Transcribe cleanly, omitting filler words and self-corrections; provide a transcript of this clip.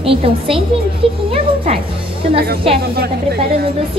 Então sentem e fiquem à vontade, que o nosso chefe já está preparando o docinho.